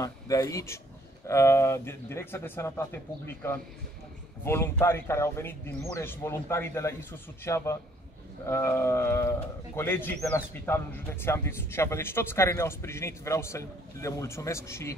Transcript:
De aici, Direcția de Sănătate Publică, voluntarii care au venit din Mureș, voluntarii de la ISU Suceava, colegii de la Spitalul Județean din Suceava, deci toți care ne-au sprijinit, vreau să le mulțumesc și